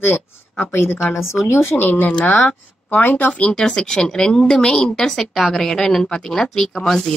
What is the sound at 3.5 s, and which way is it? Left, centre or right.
Speech, centre.